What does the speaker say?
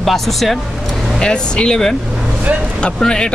বাসুসের S11, আপনারা এটা।